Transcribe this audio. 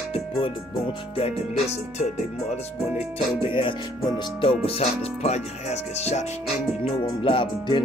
The bullet wound that didn't listen to their mothers when they told their ass when the stove was hot, this probably your ass get shot. And you know I'm live than.